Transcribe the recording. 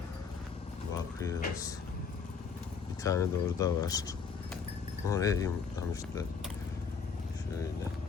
Bakıyoruz. Bir tane de orada var. Oraya yumurtlamışlar. Şöyle.